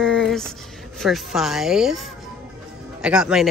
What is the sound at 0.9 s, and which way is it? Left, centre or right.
Speech, centre.